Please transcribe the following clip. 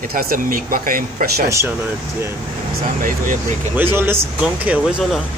It has to make back an impression. Impression on it, yeah. Understand? That is where you're breaking. Where's all this gunk here? Where's all that?